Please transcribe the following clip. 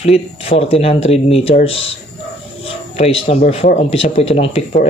Fleet, 1400 meters. Race number 4, umpisa po ito ng pick 4.